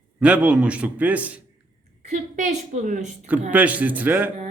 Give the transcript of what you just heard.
Ne bulmuştuk biz? 45 bulmuştuk. 45 litre.